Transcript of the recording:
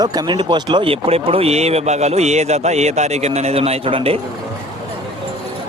Community పోస్ట్లో ఎప్పుడెప్పుడు ఏ విభాగాలు, ఏ జత, ఏ తారీఖు అనేది ఉన్నాయి చూడండి.